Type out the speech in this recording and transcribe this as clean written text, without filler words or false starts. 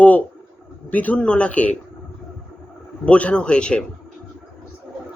ও বিধুন্নলাকে বোঝানো হয়েছে।